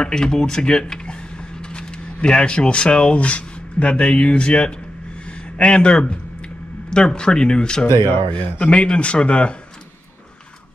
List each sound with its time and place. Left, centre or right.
0.0 s speech: centre